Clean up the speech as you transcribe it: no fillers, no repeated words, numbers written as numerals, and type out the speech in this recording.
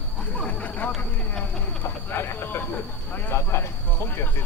コントやって。